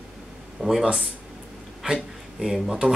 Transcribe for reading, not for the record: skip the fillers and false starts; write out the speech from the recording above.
思います。はい、まとま